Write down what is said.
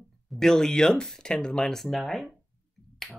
Billionth, 10 to the minus 9.